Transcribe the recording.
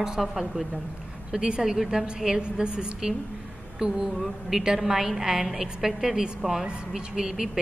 Lots of algorithms. So these algorithms helps the system to determine an expected response which will be.